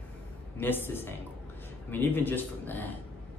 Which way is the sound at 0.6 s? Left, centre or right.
Centre.